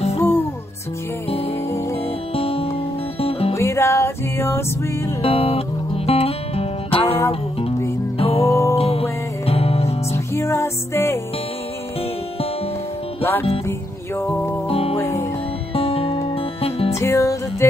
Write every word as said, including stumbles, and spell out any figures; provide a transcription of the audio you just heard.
Fool to care, but without your sweet love, I would be nowhere. So here I stay, locked in your web, till the day.